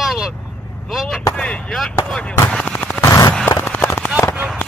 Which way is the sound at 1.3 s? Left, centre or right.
Centre.